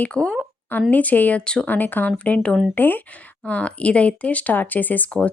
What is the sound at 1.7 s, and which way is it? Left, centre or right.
Speech, left.